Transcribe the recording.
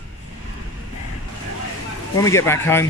When we get back home,